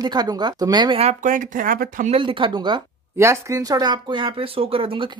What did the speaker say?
दिखा दूंगा। तो मैं भी आपको एक यहाँ पे थंबनेल दिखा दूंगा या स्क्रीनशॉट आपको यहाँ पे शो करा दूंगा।